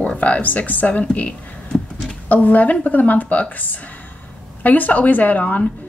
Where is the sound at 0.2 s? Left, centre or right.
Left.